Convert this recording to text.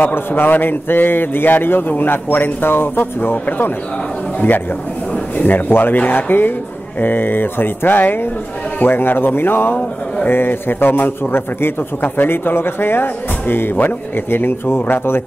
Aproximadamente diario de unas 40 socios o personas diario, en el cual vienen aquí, se distraen, juegan al dominó, se toman sus refresquitos, sus cafelitos, lo que sea, y bueno, tienen su rato de